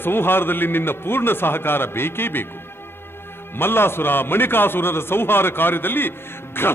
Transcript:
ಸಂಹಾರದಲ್ಲಿ ನಿನ್ನ ಪೂರ್ಣ ಸಹಕಾರ ಬೇಕೇ ಬೇಕು. ಮಲ್ಲಾಸುರ ಮಣಿಕಾಸುರರ ಸಂಹಾರ ಕಾರ್ಯದಲ್ಲಿ.